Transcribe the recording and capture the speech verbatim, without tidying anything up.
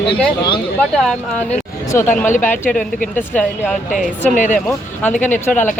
Okay, but నేను so తను మళ్ళీ బ్యాట్ చేయడం ఎందుకు ఇంట్రెస్ట్ అంటే ఇష్టం లేదేమో, అందుకని ఎపిసోడ్ అలా.